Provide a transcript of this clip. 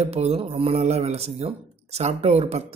போதும், ரொம்ப நல்லா வேலை செய்யும். சாப்பிட்ட ஒரு 10